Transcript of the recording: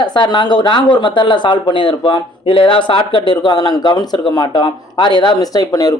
Sir, நாங்கள் ஒரு மெத்தடில் சால்வ் பண்ணியிருப்போம். இதில் ஏதாவது ஷார்ட்கட் இருக்கும், அதை நாங்கள் கவனிச்சிருக்க மாட்டோம். ஆர் ஏதாவது மிஸ்டேக் பண்ணியிருக்கோம்.